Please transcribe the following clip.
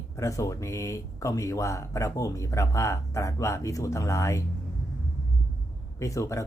พระสูตรนี้ก็มีว่าพระผู้มีพระภาคตรัสว่าภิกษุทั้งหลาย ภิกษุพระ